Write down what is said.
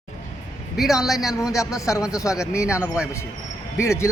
Beed online ज्ञानभूमीमध्ये आपलं सर्वांचं स्वागत. मी ज्ञानोबा बशीर, बीड जिल्हा.